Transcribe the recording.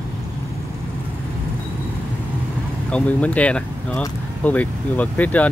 Công viên Bến Tre nè, đó, khu vực phía trên.